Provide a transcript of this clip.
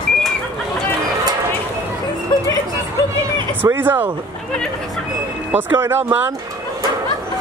Sweezel! What's going on, man?